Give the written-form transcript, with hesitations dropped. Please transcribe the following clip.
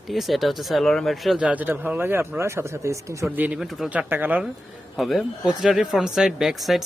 ঠিক আছে, এটা হচ্ছে সালোয়ার ম্যাটেরিয়াল। যার যেটা ভালো লাগে আপনারা সাথে সাথে স্ক্রিনশট দিয়ে নেবেন। টোটাল চারটা কালার হবে, প্রতিটারই front side, back side.